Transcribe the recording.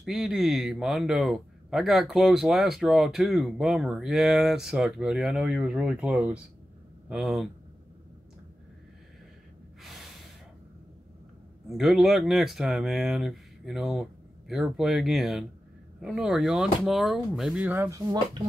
Speedy, Mondo. I got close last draw too. Bummer. Yeah, that sucked, buddy. I know you was really close. Good luck next time, man. If you know, if you ever play again. I don't know. Are you on tomorrow? Maybe you have some luck tomorrow.